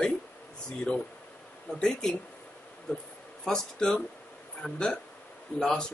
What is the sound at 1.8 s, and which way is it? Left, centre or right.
Speech, centre.